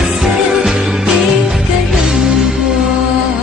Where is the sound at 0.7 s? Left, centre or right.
Right.